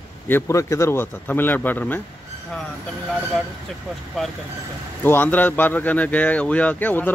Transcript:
ये पूरा किधर हुआ था? तमिलनाडु बॉर्डर में? हाँ, तमिलनाडु border check post पार करके सर। तो आंध्रा बॉर्डर करने गया हुआ क्या उधर?